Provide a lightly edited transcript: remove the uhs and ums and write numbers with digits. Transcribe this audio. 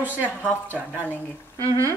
उससे हाफ डालेंगे।